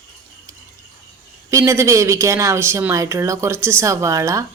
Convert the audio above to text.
പിന്നെ ഇത് വേവിക്കാൻ ആവശ്യമായിട്ടുള്ള കുറച്ച് സവാള.